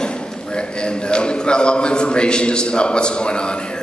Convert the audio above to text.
And we put out a lot of information just about what's going on here.